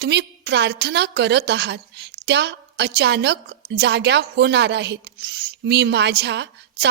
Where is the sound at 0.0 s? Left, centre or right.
Right.